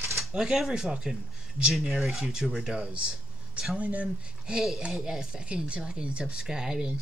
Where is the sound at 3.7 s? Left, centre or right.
Right.